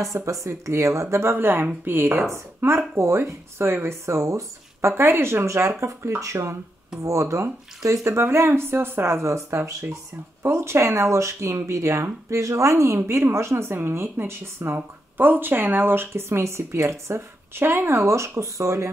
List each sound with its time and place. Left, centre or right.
0.0 s speech: right
4.9 s speech: right